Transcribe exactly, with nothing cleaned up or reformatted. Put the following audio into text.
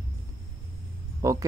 Oke.